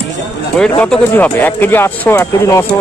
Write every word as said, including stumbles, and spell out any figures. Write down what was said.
Wait কত KG হবে? এক কেজি আটশো, এক কেজি নশো।